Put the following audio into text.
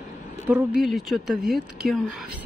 Порубили что-то ветки.